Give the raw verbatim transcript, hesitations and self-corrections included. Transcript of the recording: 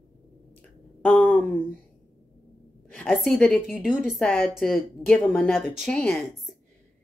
Um, I see that if you do decide to give him another chance,